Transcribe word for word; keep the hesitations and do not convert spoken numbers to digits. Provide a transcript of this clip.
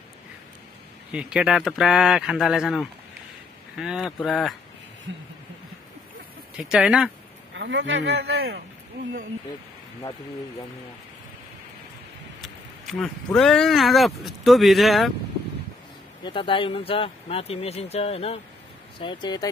केटाहरू त पुरा खान थालेछन्। ए पुरा ठिक छ होइन? पुरै आज यस्तो भिड छ। यता दाइ हुनुहुन्छ, माथि मेसिन छ होइन, सायद चाहिँ यतै।